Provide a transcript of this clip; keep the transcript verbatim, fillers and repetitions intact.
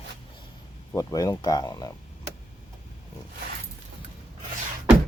กดไว้ตรงกลางนะครับ